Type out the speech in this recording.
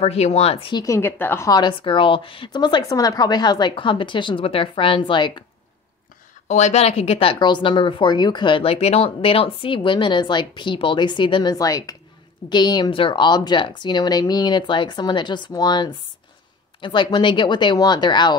He wants. He can get the hottest girl. It's almost like someone that probably has like competitions with their friends, like, oh, I bet I could get that girl's number before you could. Like, they don't see women as like people. They see them as like games or objects. You know what I mean? It's like someone that just wants, it's like when they get what they want, they're out.